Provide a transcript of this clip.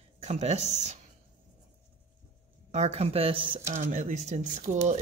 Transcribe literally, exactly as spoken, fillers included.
Compass. Our compass, um, at least in school,